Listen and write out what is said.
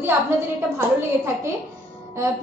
যদি আপনাদের এটা ভালো লেগে থাকে।